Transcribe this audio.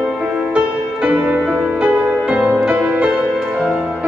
(no speech)